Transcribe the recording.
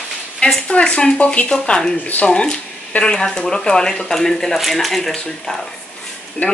Esto es un poquito cansón, pero les aseguro que vale totalmente la pena el resultado.